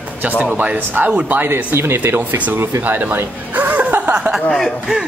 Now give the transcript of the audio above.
Justin will buy this. I would buy this even if they don't fix the roof if I had the money. Wow.